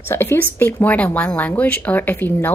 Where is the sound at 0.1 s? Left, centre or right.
Left.